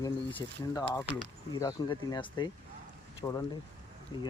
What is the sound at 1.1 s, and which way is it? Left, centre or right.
Speech, centre.